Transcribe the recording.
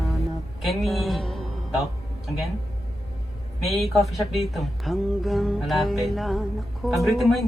Can we talk again? May coffee shop dito. Malapit. Paborito mo yun.